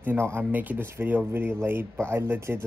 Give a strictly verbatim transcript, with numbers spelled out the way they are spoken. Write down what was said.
You know, I'm making this video really late, but I legit